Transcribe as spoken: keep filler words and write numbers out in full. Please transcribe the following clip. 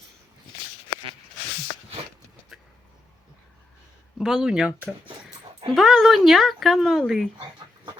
Балуняка. Балуняка малий.